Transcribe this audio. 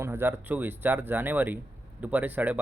2024, 4 जानेवारी दुपारी साडे.